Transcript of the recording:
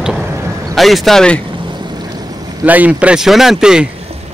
Ahí está, ve, la impresionante.